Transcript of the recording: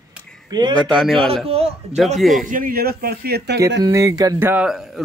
पेड़ के जड़ बताने वाला। को देखिए ऑक्सीजन की जरूरत पड़ती है इतना। कितनी गड्ढा।